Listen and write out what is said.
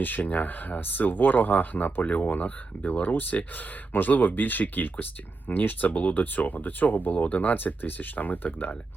Розміщення сил ворога на полігонах Білорусі, можливо, в більшій кількості, ніж це було до цього. До цього було 11 тисяч там і так далі.